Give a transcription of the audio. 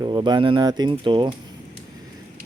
So baba na natin to.